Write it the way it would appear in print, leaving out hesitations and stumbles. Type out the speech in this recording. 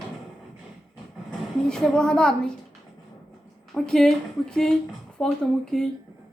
Мені ще благодарний. Окей. Фактом окей.